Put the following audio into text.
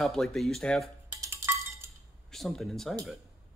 Cup like they used to have. There's something inside of it.